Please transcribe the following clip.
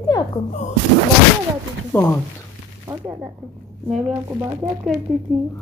थी आपको? बहुत याद आती थी? बहुत। बहुत याद आती थी। मैं भी आपको बहुत याद करती थी।